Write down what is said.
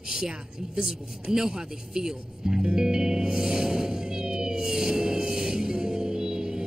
Yeah, invisible. I know how they feel.